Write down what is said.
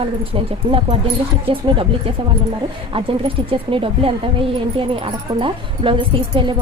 వాళ్ళ గురించి నేను చెప్తున్నాను. నాకు అర్జెంట్గా స్టిచ్ చేసుకుని డబ్బులు ఇచ్చేసే వాళ్ళు ఉన్నారు. అర్జెంట్గా స్టిచ్ చేసుకుని డబ్బులు ఎంత ఏంటి అని అడగకుండా బ్లౌజెస్ తీసుకెళ్ళే.